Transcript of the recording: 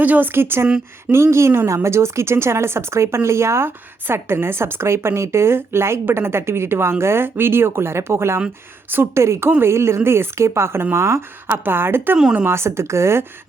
Jose kitchen. நீங்கள் இன்னும் நம்ம ஜோஸ் கிச்சன் சேனலை சப்ஸ்கிரைப் பண்ணலையா? சட்டுன்னு சப்ஸ்கிரைப் பண்ணிவிட்டு லைக் பட்டனை தட்டி விட்டுட்டு வாங்க, வீடியோக்குள்ளார போகலாம். சுட்டெரிக்கும் வெயிலிருந்து எஸ்கேப் ஆகணுமா? அப்போ அடுத்த 3 மாதத்துக்கு.